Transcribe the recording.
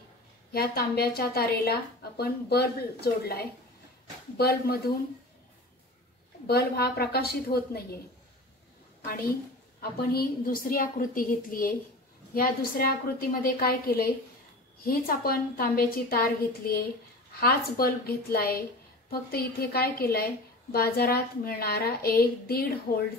या तांब्याच्या तारेला आपण बल्ब जोडलाय. बल्बमधून बल्ब हा प्रकाशित होत नाहीये. आणि आपण ही दुसरी आकृती घेतली आहे. या दुसऱ्या आकृतीमध्ये काय केलंय, हीच आपण तांब्याची तार घेतली आहे, हाच बल्ब घेतलाय, फक्त इथे काय केलंय, बाजारात मिळणारा एक 1.5 व्होल्ट.